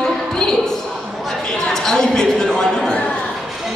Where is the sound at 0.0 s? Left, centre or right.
Centre.